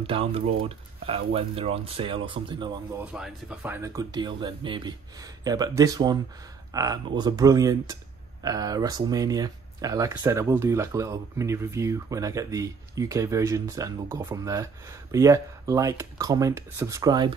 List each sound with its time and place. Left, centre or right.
0.0 s speech: right
3.1 s speech: centre